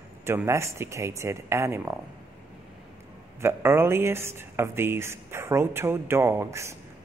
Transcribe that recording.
Domesticated animal. The earliest of these proto-dogs